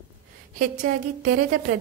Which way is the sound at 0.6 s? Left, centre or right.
Right.